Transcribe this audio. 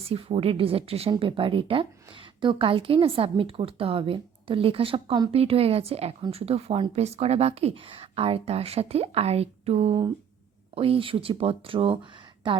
4-এর dissertation paper এটা। তো কালকেই না সাবমিট করতে হবে। তো লেখা সব কমপ্লিট হয়ে গেছে, এখন শুধু ফন্ট প্রেস করা বাকি, আর তার সাথে আর একটু ওই সূচিপত্র, তার।